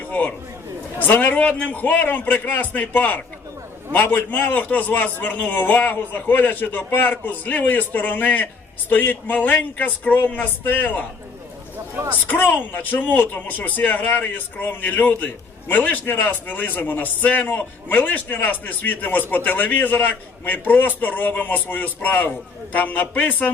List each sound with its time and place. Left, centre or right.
0.1 s a man's voice: left
12.3 s a man's voice: left